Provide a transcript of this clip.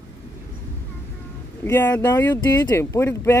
Yeah, now you did it. Put it back.